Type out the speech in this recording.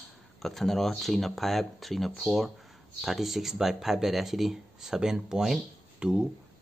ꯀꯛꯊꯠꯅꯔꯣ 3 na 5 3 na 4 36 by 5 ꯂꯩꯔꯦ ꯁꯤꯗꯤ 7.2।